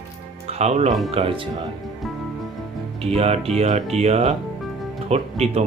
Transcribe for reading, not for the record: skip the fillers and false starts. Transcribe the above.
খাও লঙ্কায় ঝাল। টিয়া টিয়া টিয়া ঠোঁটটি।